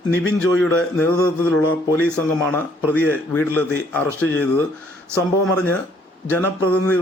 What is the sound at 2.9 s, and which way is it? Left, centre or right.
A man's voice, centre.